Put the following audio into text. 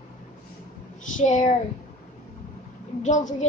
Share. Don't forget.